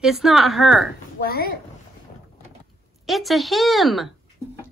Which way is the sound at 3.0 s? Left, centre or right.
Centre.